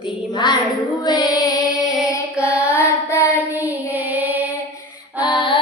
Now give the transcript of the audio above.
ಮಾಡುವೆ ಕರ್ತನಿಗೆ.